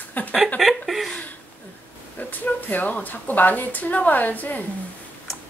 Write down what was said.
틀려도 돼요. 자꾸 많이 틀려봐야지.